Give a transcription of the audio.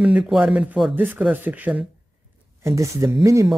Requirement for this cross section, and this is the minimum.